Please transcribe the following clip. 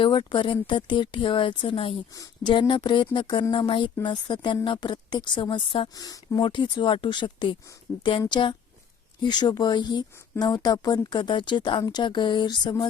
शेवटपर्यंत ते ठेवायचं नाही. ज्यांना प्रयत्न करणं माहीत नसतं त्यांना प्रत्येक समस्या मोठीच वाटू शकते. त्यांचा हिशोबही नव्हता, पण कदाचित आमचा गैरसमज.